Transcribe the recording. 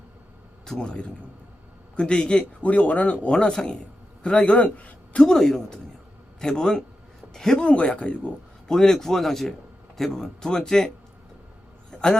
드물어, 이런 경우. 근데 이게 우리가 원하는 상이에요. 그러나 이거는 드물어, 이런 것들은요. 대부분 거의 약해지고 본인의 구원 상실 대부분. 두 번째,